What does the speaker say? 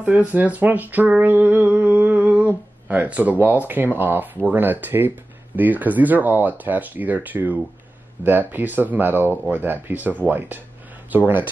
This was true. All right, so the walls came off. We're gonna tape these, because these are all attached either to that piece of metal or that piece of white. So we're gonna